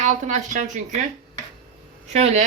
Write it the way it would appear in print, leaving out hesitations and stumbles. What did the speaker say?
Altını açacağım çünkü. Şöyle.